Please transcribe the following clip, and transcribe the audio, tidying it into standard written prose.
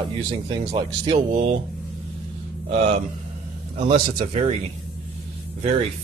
Using things like steel wool, unless it's a very, very